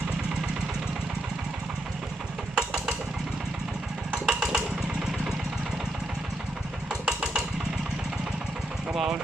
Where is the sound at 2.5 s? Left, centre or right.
Centre.